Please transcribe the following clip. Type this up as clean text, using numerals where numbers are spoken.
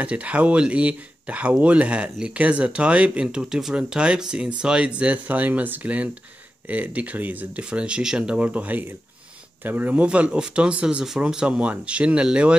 هتتحول إيه؟ تحولها لكذا type into different types inside the thymus gland decrease. ال differentiation ده برضه هيقل. طب removal of tonsils from someone، شلنا اللوز.